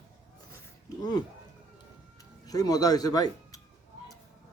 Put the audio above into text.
সেই মজা হয়েছে ভাই।